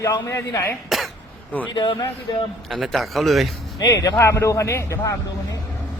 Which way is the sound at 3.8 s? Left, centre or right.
Left.